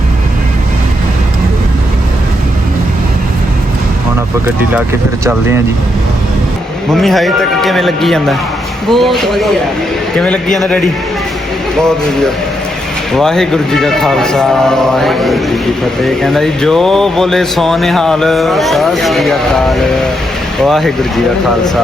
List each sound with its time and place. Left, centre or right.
6.9 s speech: centre
13.1 s speech: centre